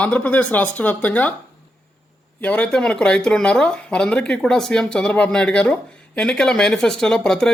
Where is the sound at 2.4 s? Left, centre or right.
Centre.